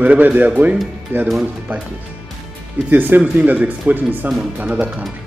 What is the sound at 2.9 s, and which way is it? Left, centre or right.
Speech, right.